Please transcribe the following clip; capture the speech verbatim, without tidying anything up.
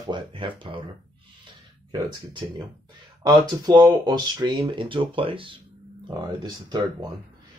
Wet, half powder. Okay, let's continue. Uh, to flow or stream into a place. All right, this is the third one.